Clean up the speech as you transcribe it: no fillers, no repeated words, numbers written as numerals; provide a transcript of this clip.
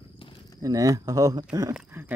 Đây nè.